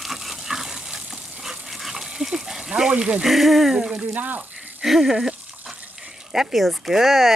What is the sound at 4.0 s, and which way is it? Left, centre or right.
Speech, right.